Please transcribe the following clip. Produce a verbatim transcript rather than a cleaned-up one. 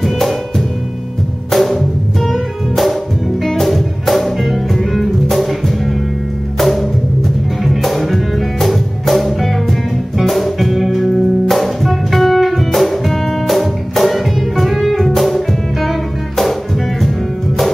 (no speech)